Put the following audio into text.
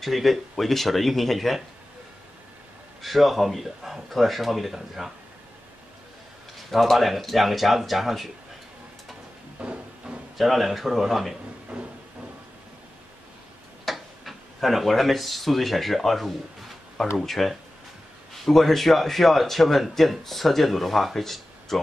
这是我一个小的音频线圈，12毫米的，套在10毫米的杆子上，然后把两个夹子夹上去，夹到两个抽头上面。看着我上面数字显示25圈。如果是需要切换测电阻的话，可以转。